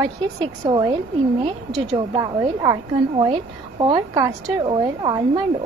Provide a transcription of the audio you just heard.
और ये 6 ऑयल, इनमें jojoba oil, argan oil और castor oil, almond